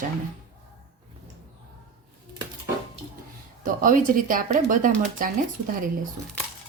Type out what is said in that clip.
તો આવી જ રીતે આપણે બધા મરચાંને સુધારી લેશું.